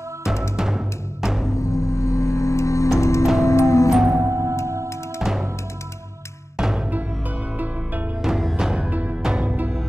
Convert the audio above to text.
(no speech)